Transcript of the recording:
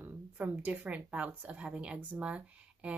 from different bouts of having eczema.